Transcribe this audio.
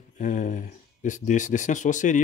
Desse sensor seria